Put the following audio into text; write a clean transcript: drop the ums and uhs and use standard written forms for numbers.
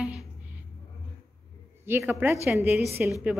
ये कपड़ा चंदेरी सिल्क पे।